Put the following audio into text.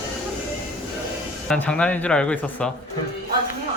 난 장난인 줄 알고 있었어. 아, 장난.